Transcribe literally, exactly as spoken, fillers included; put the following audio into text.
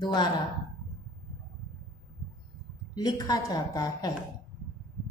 द्वारा लिखा जाता है।